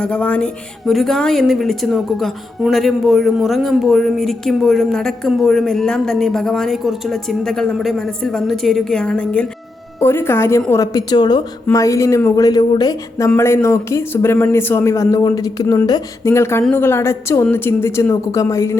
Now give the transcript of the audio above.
ഭഗവാനെ മുരുക എന്ന് വിളിച്ചു നോക്കുക. ഉണരുമ്പോഴും ഉറങ്ങുമ്പോഴും ഇരിക്കുമ്പോഴും നടക്കുമ്പോഴും എല്ലാം തന്നെ ഭഗവാനെക്കുറിച്ചുള്ള ചിന്തകൾ നമ്മുടെ മനസ്സിൽ വന്നു ചേരുകയാണെങ്കിൽ ഒരു കാര്യം ഉറപ്പിച്ചോളൂ, മയിലിന് മുകളിലൂടെ നമ്മളെ നോക്കി സുബ്രഹ്മണ്യസ്വാമി വന്നുകൊണ്ടിരിക്കുന്നുണ്ട്. നിങ്ങൾ കണ്ണുകൾ അടച്ച് ഒന്ന് ചിന്തിച്ച് നോക്കുക. മയിലിന്.